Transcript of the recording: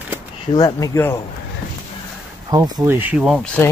She let me go. Hopefully she won't say